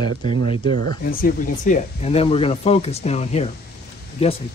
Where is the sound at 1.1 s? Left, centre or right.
Left.